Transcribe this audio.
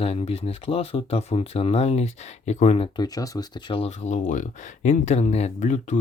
Бізнес-класу та функціональність, якої на той час вистачало з головою. Інтернет, Bluetooth.